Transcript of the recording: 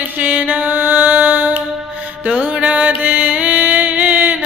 না, তোরা দে।